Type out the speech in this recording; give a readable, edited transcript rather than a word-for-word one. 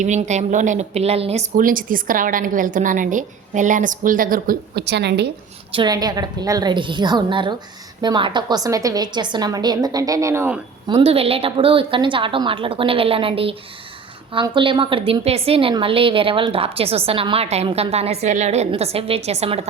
Evening టైంలో నేను పిల్లల్ని స్కూల్ నుంచి తీసుకురావడానికి వెళ్తున్నానండి. వెళ్ళాను, స్కూల్ దగ్గరకు వచ్చానండి. చూడండి, అక్కడ పిల్లలు రెడీగా ఉన్నారు. మేము ఆటో కోసం అయితే వెయిట్ చేస్తున్నామండి. ఎందుకంటే నేను ముందు వెళ్ళేటప్పుడు ఇక్కడ నుంచి ఆటో మాట్లాడుకునే వెళ్ళానండి. అంకుల్ ఏమో అక్కడ దింపేసి నేను మళ్ళీ వేరే వాళ్ళని డ్రాప్ చేసి వస్తానమ్మా టైంకంతా అనేసి వెళ్ళాడు. ఎంతసేపు వెయిట్ చేసామంటే.